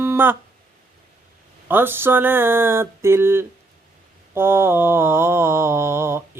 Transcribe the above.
আসসালাতিল chyma.